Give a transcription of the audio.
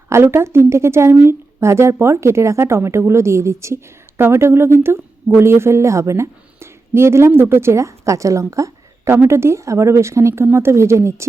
আলুটা 3 থেকে 4 মিনিট ভাজার পর কেটে রাখা টমেটোগুলো দিয়ে দিচ্ছি। টমেটোগুলো কিন্তু গলিয়ে ফেললে হবে না। দিয়ে দিলাম দুটো চেরা কাঁচা লঙ্কা। টমেটো দিয়ে আবারও বেশ খানিকক্ষণ মতো ভেজে নিচ্ছি।